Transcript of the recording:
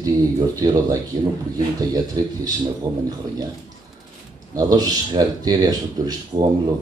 Τη γιορτή Ροδακίνου που γίνεται για τρίτη συνεχόμενη χρονιά. Να δώσω συγχαρητήρια στον τουριστικό όμιλο.